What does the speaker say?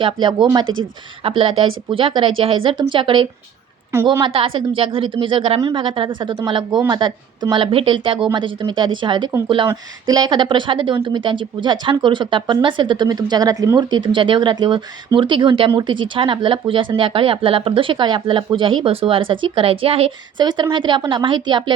आपल्या गोमातेची आपल्याला त्याची पूजा करायची आहे. जर तुमच्याकडे गोमाता असेल तुमच्या घरी, तुम्ही जर ग्रामीण भागात राहत असाल तर तुम्हाला गोमाता तुम्हाला भेटेल. त्या गोमातेची तुम्ही त्या दिवशी हळदी कुंकू लावून तिला एखादा प्रसाद देऊन तुम्ही त्यांची पूजा छान करू शकता. पण नसेल तर तुम्ही तुमच्या घरातली मूर्ती, तुमच्या देवघरातली मूर्ती घेऊन त्या मूर्तीची छान आपल्याला पूजा संध्याकाळी आपल्याला प्रदोषकाळी आपल्याला पूजा ही वसुबारसाची करायची आहे. सविस्तर माहिती आपल्या.